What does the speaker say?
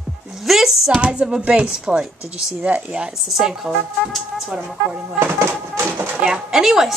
This size of a base plate. Did you see that? Yeah, it's the same color. That's what I'm recording with. Yeah. Anyway,